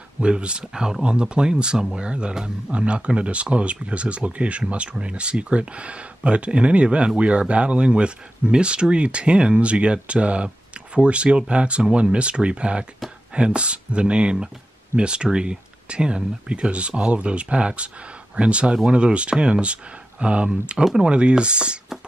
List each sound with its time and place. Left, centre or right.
0.2 s speech: right
20.7 s speech: centre
21.1 s speech: right